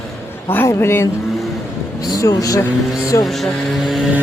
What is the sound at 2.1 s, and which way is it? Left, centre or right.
Speech, left.